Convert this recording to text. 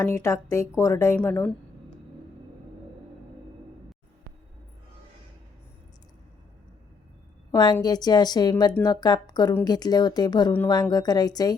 पाणी टाकते कोरडं म्हणून. वांग्याचे असे मधनं काप करून घेतले होते, भरून वांग करायचंय.